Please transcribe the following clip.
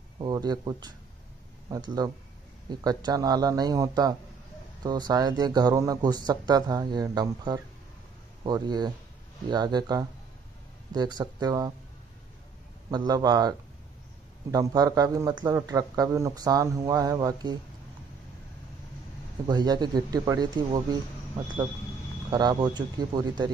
और ये कुछ मतलब ये कच्चा नाला नहीं होता तो शायद ये घरों में घुस सकता था ये डंपर। और ये आगे का देख सकते हो आप, मतलब डंपर का भी मतलब ट्रक का भी नुकसान हुआ है। बाकी भैया की गिट्टी पड़ी थी वो भी मतलब ख़राब हो चुकी है पूरी तरीके।